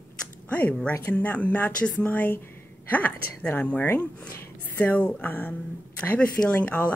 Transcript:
I reckon that matches my hat that I'm wearing. So I have a feeling I'll